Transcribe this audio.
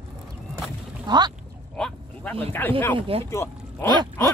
Đó. Đó, mình phát lên cá liền thấy không? Thấy chưa? Đó.